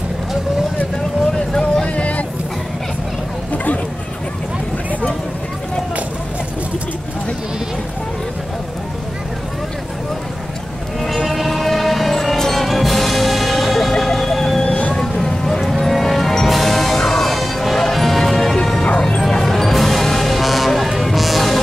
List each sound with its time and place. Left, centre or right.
1.5 s vehicle: centre
2.0 s vehicle: left
3.5 s a sound: left
11.0 s a sound: centre
12.5 s music: centre
14.6 s vehicle: left
15.1 s vehicle: centre
15.8 s music: centre